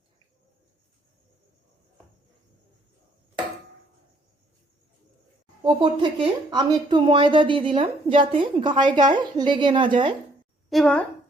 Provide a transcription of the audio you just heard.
ওপর থেকে আমি একটু ময়দা দিয়ে দিলাম যাতে গায়ে গায়ে লেগে না যায়। এবার